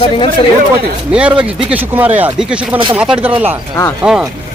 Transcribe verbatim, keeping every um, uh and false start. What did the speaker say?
ನೂರು ಕೋಟಿ ನೇರವಾಗಿ D K Shivakumaraiah, D K Shivakumar ಅಂತ ಮಾತಾಡಿದಾರಲ್ಲ. ಹಾ. ಹಾ.